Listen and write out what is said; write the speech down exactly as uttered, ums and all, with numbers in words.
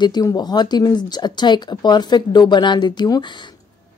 देती हूँ, बहुत ही मीन्स अच्छा एक परफेक्ट डो बना देती हूँ।